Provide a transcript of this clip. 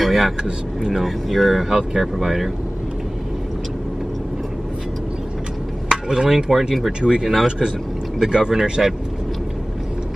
Oh yeah, because, you know, you're a healthcare provider. I was only in quarantine for 2 weeks, and that was because the governor said